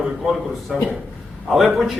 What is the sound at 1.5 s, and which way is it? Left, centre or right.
Speech, centre.